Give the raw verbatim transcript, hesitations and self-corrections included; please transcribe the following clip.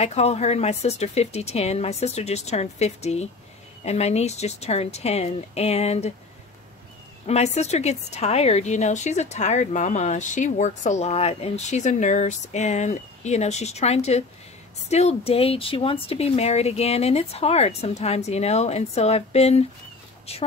I call her and my sister fifty ten. My sister just turned fifty, and my niece just turned ten. And my sister gets tired, you know, she's a tired mama. She works a lot, and she's a nurse, and, you know, she's trying to still date. She wants to be married again, and it's hard sometimes, you know. And so I've been trying.